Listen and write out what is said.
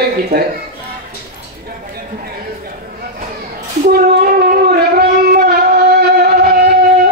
गीत आहे. गुरुर्ब्रह्मा.